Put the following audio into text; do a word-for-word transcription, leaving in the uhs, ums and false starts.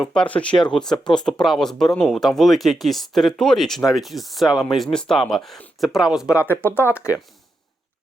В першу чергу це просто право збирати, ну, там великі якісь території, чи навіть з селами і з містами, це право збирати податки.